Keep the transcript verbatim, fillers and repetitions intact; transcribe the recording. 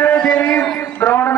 Sharif ground.